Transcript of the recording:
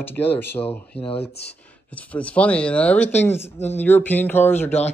Together. So, you know, it's funny, you know, everything's in the European cars are documented.